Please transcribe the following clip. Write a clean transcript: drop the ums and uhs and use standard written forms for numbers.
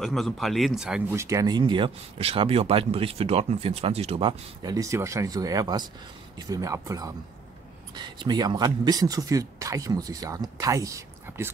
Euch mal so ein paar Läden zeigen, wo ich gerne hingehe. Da schreibe ich auch bald einen Bericht für Dortmund 24 drüber. Da lest ihr wahrscheinlich sogar eher was. Ich will mehr Apfel haben. Ist mir hier am Rand ein bisschen zu viel Teich, muss ich sagen. Teich. Habt ihr es